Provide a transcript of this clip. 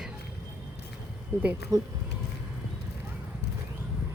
দেখুন।